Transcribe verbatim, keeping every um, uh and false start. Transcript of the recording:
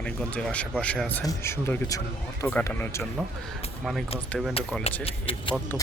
মানিকগঞ্জের আশেপাশে আছেন, সুন্দর কিছু মুহূর্ত কাটানোর জন্য মানিকগঞ্জ দেবেন্দ্র কলেজের এই পদ্ম।